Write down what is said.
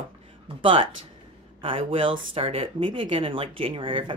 But I will start it maybe again in like January or